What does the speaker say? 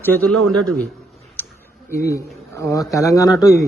చేతుల్లో ఉండేటివి ఇవి. తెలంగాణ టు ఇవి.